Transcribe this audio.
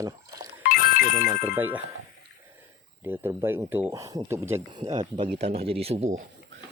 Dia memang terbaik lah. Dia terbaik untuk bagi tanah jadi subur.